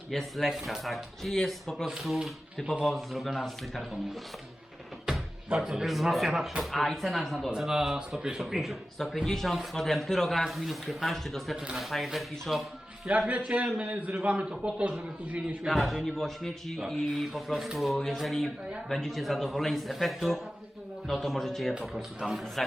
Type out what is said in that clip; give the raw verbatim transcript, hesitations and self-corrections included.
Jest lekka, tak. Czyli jest po prostu typowo zrobiona z kartonu. Tak, jest wzmacniana w środku. A i cena jest na dole. Cena sto pięćdziesiąt złotych. sto pięćdziesiąt z kodem PyroGang minus piętnaście, dostępny na Fajerwerki Shop. Jak wiecie, my zrywamy to po to, żeby później nie śmiecić. Tak, żeby nie było śmieci Tak. i po prostu jeżeli będziecie zadowoleni z efektu, no to możecie je po prostu tam.